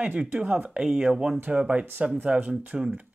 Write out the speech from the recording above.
You do have a 1TB 7200